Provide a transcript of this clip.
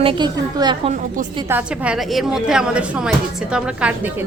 অনেকেই কিন্তু এখন উপস্থিত আছে ভাইয়ারা, এর মধ্যে আমাদের সময় দিচ্ছে, তো আমরা কার্ড দেখে।